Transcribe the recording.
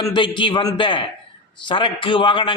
சந்தைக்கு வந்த சரக்கு வாகனங்கள்.